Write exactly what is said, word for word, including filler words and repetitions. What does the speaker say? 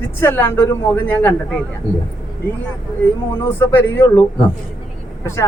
ചിരിച്ചല്ലാണ്ട് ഒരു മുഖം ഞാൻ കണ്ടിട്ടേ ഇല്ല. ഇല്ല. ഈ ഈ മൂന്ന് ദിവസം പരിചയമുള്ളൂ. ആ. പക്ഷെ.